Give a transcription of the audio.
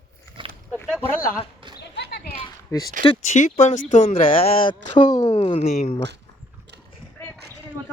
ಬರಲ್ಲ. ಎಷ್ಟು ಚೀಪ್ ಅನಿಸ್ತು ಅಂದರೆ, ಥೂ ನಿಮ್ಮ.